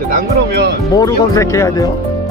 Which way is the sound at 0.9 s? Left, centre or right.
Centre.